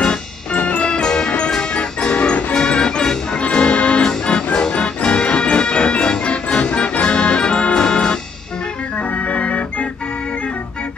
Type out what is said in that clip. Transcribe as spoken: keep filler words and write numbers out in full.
(no speech)